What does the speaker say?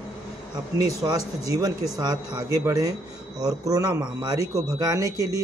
अपनी स्वास्थ्य जीवन के साथ आगे बढ़ें और कोरोना महामारी को भगाने के लिए।